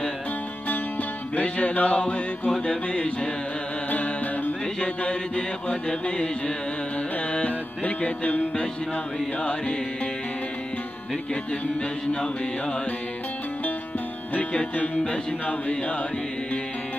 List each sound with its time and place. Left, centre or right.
1.3 s music: left
2.6 s mantra: left
4.7 s mantra: left
7.3 s music: left
9.4 s mantra: left
14.5 s mantra: left